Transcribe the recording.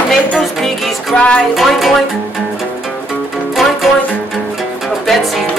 Make those piggies cry. Oink, oink. Oink, oink. Oh, Betsy.